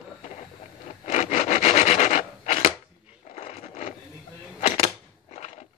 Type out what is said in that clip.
Anything.